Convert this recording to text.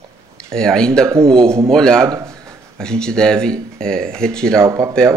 Ainda com o ovo molhado, a gente deve retirar o papel.